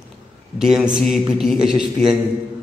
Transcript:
DMC, PT, SSPN.